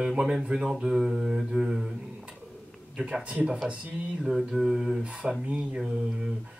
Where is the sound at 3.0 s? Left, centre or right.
Centre.